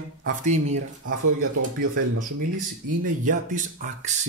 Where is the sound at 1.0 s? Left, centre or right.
Right.